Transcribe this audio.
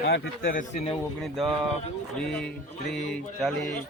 8, 70, 80, 90, 19, 10, 20, 30, 40.